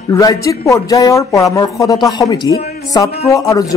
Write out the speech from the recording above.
ৰাজ্যিক পৰ্যায়ৰ পৰামৰ্শদাতা সমিতি ছাত্ৰ আৰু।